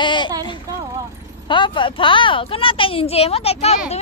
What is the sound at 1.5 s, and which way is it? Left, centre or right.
Speech, centre.